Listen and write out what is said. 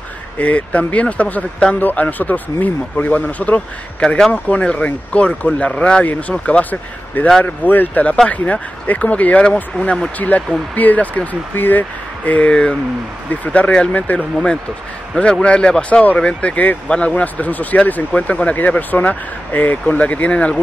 También nos estamos afectando a nosotros mismos, porque cuando nosotros cargamos con el rencor, con la rabia y no somos capaces de dar vuelta a la página, es como que lleváramos una mochila con piedras que nos impide disfrutar realmente de los momentos. No sé si alguna vez le ha pasado de repente que van a alguna situación social y se encuentran con aquella persona con la que tienen algún